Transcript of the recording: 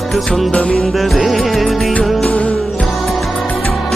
சொந்தம் இந்த தேவியோ.